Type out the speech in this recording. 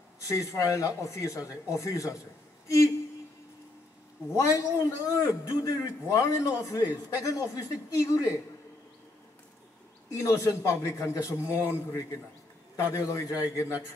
Ceasefire la office ase, office ase. Ki, why on earth do they require an office? Tai khan office te ki kure? Innocent public khan ke summon kuri kena, tate loi jai kena.